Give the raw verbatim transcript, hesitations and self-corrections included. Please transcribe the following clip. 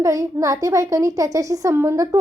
मंडळी, नातेवाईकांनी त्याच्याशी संबंध.